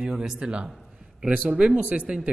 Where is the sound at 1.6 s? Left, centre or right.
Right.